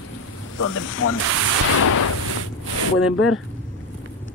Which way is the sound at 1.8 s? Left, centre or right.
Left.